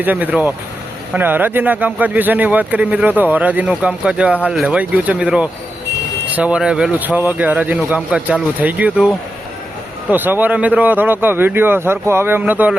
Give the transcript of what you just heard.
છે મિત્રો. અને હરાજીના કામકાજ વિશેની વાત કરી મિત્રો, તો હરાજીનું કામકાજ હાલ લેવાઈ ગયું છે મિત્રો. સવારે વહેલું 6 વાગે હરાજીનું કામકાજ ચાલુ થઈ ગયું હતું. તો સવારે મિત્રો થોડોક વિડીયો સરખો આવે એમ નતો, એટલે.